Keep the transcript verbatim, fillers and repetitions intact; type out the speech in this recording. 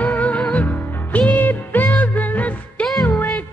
Keep building the stairway.